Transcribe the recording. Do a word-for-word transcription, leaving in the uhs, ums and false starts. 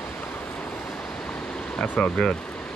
That felt good.